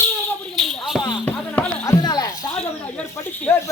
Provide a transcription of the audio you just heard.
பிடிக்க முடியல. அதனால தாக விழா ஏற்படுத்தி.